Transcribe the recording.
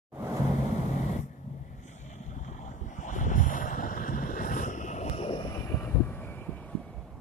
(no speech)